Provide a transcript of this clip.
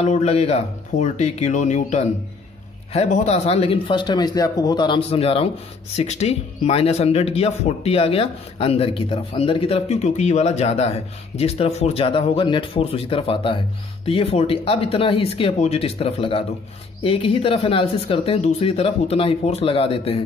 Load लगेगा? 40 kilo Newton. है बहुत आसान, लेकिन फर्स्ट टाइम इसलिए आपको बहुत आराम से समझा रहा हूँ। 60 माइनस 100 किया, 40 आ गया अंदर की तरफ। अंदर की तरफ क्यों? क्योंकि ये वाला ज़्यादा है, जिस तरफ फोर्स ज़्यादा होगा नेट फोर्स उसी तरफ आता है। तो ये 40, अब इतना ही इसके अपोजिट इस तरफ लगा दो। एक ही तरफ एनालिसिस करते हैं, दूसरी तरफ उतना ही फोर्स लगा देते हैं।